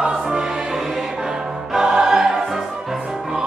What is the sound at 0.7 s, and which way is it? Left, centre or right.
Music, centre.